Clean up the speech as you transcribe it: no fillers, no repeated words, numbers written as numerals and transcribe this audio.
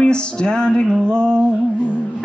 Me standing alone.